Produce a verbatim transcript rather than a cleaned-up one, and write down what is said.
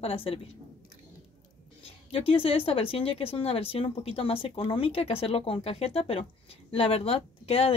Para servir. Yo quise hacer esta versión ya que es una versión un poquito más económica que hacerlo con cajeta, pero la verdad queda.